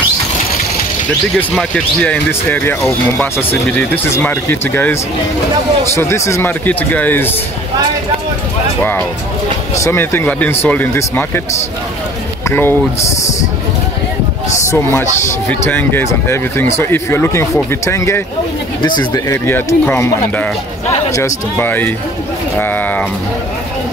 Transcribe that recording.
The biggest market here in this area of Mombasa CBD. This is Marikiti, guys. So this is Marikiti, guys. Wow. So many things are being sold in this market. Clothes, so much vitenges and everything. So if you're looking for vitenge, this is the area to come and just buy.